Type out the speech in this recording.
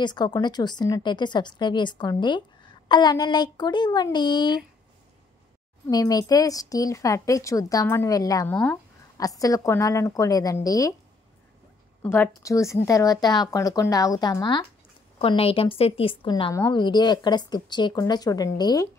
చేసుకోకుండా చూస్తున్నట్టయితే సబ్స్క్రైబ్ చేసుకోండి, అలానే లైక్ కూడా ఇవ్వండి. మేమైతే స్టీల్ ఫ్యాక్టరీ చూద్దామని వెళ్ళాము. అస్సలు కొనాలనుకోలేదండి, బట్ చూసిన తర్వాత కొనకుండా ఆగుతామా? కొన్ని ఐటమ్స్ తీసుకున్నాము. వీడియో ఎక్కడ స్కిప్ చేయకుండా చూడండి.